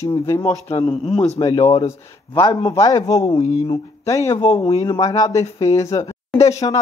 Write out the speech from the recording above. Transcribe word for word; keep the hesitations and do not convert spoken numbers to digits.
Time vem mostrando umas melhoras, vai, vai evoluindo, tem evoluindo, mas na defesa deixando a